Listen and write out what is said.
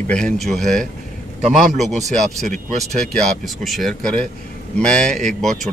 बहन जो है, तमाम लोगों से आपसे रिक्वेस्ट है कि आप इसको शेयर करें। मैं एक बहुत छोटा।